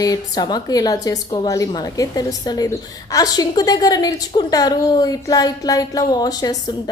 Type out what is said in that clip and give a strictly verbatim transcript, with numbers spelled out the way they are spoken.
Stomach ఎలా చేసుకోవాలి మనకే తెలుస్తలేదు. ఆ షింకు దగ్గర నిల్చుకుంటారు, ఇట్లా ఇట్లా ఇట్లా వాష్ చేస్తుంటారు.